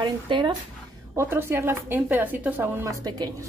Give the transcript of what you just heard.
Enteras o trocearlas en pedacitos aún más pequeños.